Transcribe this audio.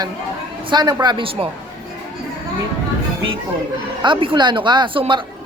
Saan ang province mo? Bicol. Ah, Bicolano ka. So,